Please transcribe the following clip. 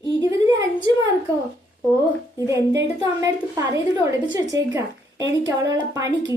20-ൽ 5 Marco? ഓ, ഇത് എന്റെ അടുത്തും അമ്മയടുത്ത് പറയതിട്ട് ഒളിപ്പിച്ച് വെച്ചേക്കാ. എനിക്ക് അവളുള്ള പണി.